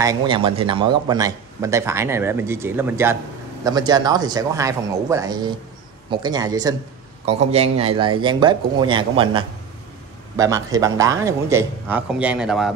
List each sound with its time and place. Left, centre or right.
0.0 s a man's voice: centre